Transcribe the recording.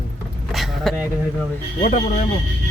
ഓട്ടം പോണ.